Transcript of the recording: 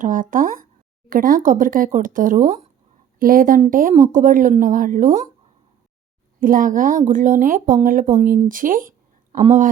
తర్వాత ఇక్కడ కొబ్బరికాయ కొడతారు. లేదంటే మొక్కుబడులు ఉన్న వాళ్ళు ఇలాగా గుడిలోనే పొంగళ్ళు పొంగించి అమ్మవారి.